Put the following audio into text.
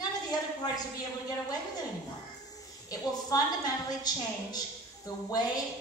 None of the other parties will be able to get away with it anymore. It will fundamentally change the way